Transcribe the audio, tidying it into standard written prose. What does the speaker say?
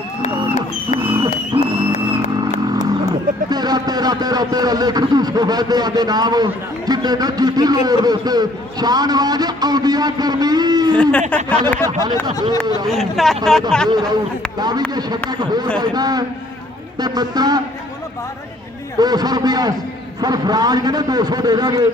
تیرا تیرا تیرا تیرا لکھ دو فائدیاں دے نام، جنے نا جی ٹی روڈ دے اتے۔ شاہنواز آؤندی آ گرمی، ہالے تاں ہور آؤ، ہالے تاں ہور آؤ۔ تاں وی جے چھکا اک ہور وجدا تے مترا 200 روپیہ سرفراز کہندے 200 دے داں گے۔